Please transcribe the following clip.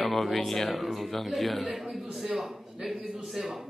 Омовение в Ганге. Let me do seva. Let me do seva.